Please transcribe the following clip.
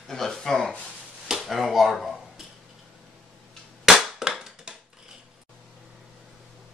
And my phone. And my water bottle.